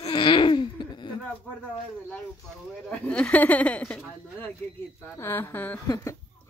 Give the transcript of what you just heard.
La puerta va de largo para afuera. Ah, no, hay que quitarla. Ajá.